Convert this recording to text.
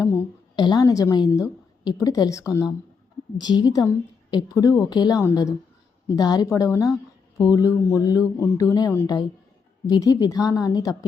ఎలా నిజమైందో ఇప్పుడు తెలుసుకుందాం. జీవితం ఎప్పుడూ ఒకేలా ఉండదు. దారి పొడవునా పూలు ముళ్ళు ఉంటూనే ఉంటాయి. విధి విధానాన్ని.